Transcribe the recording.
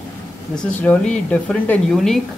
This is really different and unique.